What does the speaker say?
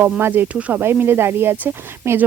বম্মা জেঠু সবাই মিলে দাঁড়িয়ে আছে। মেজো।